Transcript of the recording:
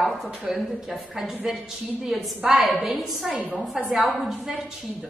Tocando, que ia ficar divertido, e eu disse, bah, é bem isso aí, vamos fazer algo divertido.